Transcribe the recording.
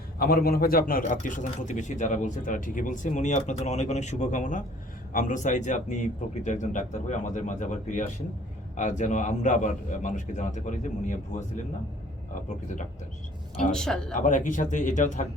আমার মনে হয় যে আপনার আত্মীয় স্বজন প্রতিবেশী যারা বলছে তারা ঠিকই বলছে। মুনিয়া, আপনার জন্য অনেক অনেক শুভকামনা। আমরা চাই যে আপনি প্রকৃত একজন ডাক্তার হয়ে আমাদের মাঝে আবার ফিরে আসেন, আর যেন আমরা আবার মানুষকে জানাতে পারি যে মুনিয়া ভুয়া ছিলেন না, প্রকৃত ডাক্তার। আর ইনশাল্লাহ। আবার একই সাথে এটাও থাকবে।